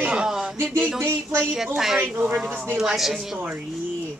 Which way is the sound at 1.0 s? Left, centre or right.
Right.